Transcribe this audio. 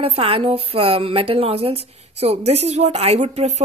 A fan of metal nozzles, so this is what I would prefer.